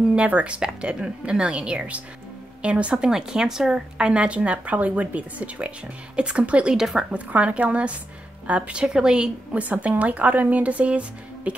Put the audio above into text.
Never expected in a million years. And with something like cancer, I imagine that probably would be the situation. It's completely different with chronic illness, particularly with something like autoimmune disease, because